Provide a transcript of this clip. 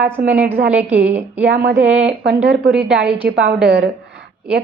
5 minute झाले की यामध्ये पंढरपुरी डाळीची पावडर 1.